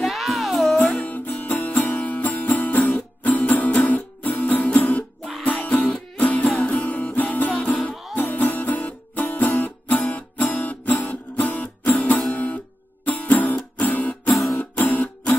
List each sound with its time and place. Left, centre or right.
0.0 s music: centre
0.7 s music: centre
1.0 s music: left
8.1 s music: left
14.3 s music: centre
14.6 s music: left